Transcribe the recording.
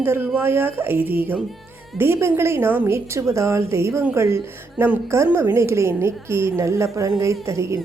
தருள்வாயாக ஐதீகம். தீபங்களை நாம் ஏற்றுவதால் தெய்வங்கள் நம் கர்ம வினைகளை நீக்கி நல்ல பலன்களை தருகின்றன.